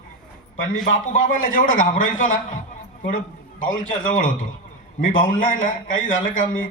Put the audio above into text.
पण मी बापू बाबांना जेवढं घाबरायचो ना, तेवढं भाऊंच्या जवळ होतो. मी भाऊंना आहे ना, काही झालं का मी.